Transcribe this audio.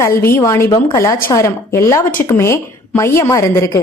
கல்வி, வாணிபம், கலாச்சாரம் எல்லாவற்றுக்குமே மையமா இருந்திருக்கு.